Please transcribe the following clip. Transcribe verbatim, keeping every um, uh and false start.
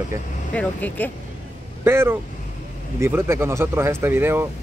¿Qué? ¿Pero qué qué? Pero disfrute con nosotros este video.